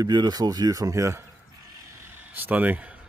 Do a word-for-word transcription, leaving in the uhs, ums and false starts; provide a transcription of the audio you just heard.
Beautiful view from here. Stunning.